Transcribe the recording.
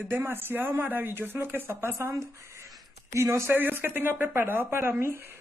Es demasiado maravilloso lo que está pasando. Y no sé Dios qué tenga preparado para mí.